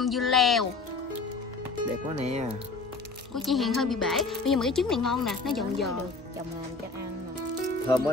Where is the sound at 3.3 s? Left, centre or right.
Centre.